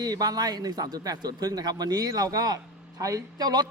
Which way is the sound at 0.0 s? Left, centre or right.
Right.